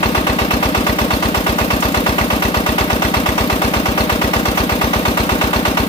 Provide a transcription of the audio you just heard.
(no speech)